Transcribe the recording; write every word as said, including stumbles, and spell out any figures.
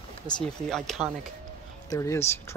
To see if the iconic, there it is,